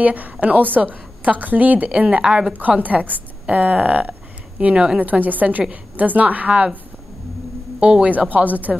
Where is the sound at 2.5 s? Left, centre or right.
Right.